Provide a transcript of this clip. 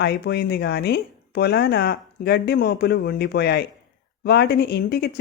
అయిపోయింది గాని పొలాన గడ్డి మోపులు ఉండిపోయాయి. వాటిని ఇంటికి.